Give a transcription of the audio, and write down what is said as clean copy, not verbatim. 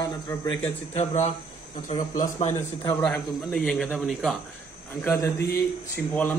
ꯅꯠꯇ꯭ꯔꯒ ꯕ꯭ꯔꯦꯀꯦꯠ ꯆꯤꯊꯕ꯭ꯔꯥ, ꯅꯠꯇ꯭ꯔꯒ ꯄ꯭ꯂꯁ ꯃꯥꯏꯅꯁ ꯆꯤꯊꯕ꯭ꯔꯥ ꯍꯥꯏꯕꯗꯨ ꯃꯨꯟꯅ ꯌꯦꯡꯒꯗꯕꯅꯤꯀꯣ꯫ ꯑꯪꯀꯗꯗꯤ ꯁꯤꯝꯕꯣꯜ।